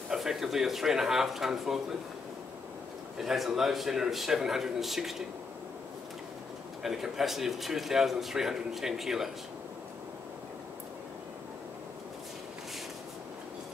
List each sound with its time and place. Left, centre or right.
0.1 s a man's voice: centre
3.2 s a man's voice: centre
6.8 s a man's voice: centre